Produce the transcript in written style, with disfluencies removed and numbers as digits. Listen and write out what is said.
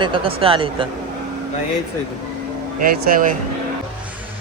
का कसं काय आले इथं? नाही, यायचं इथं. यायचं आहे वय.